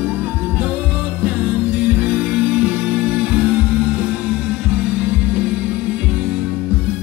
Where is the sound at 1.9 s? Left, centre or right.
Right.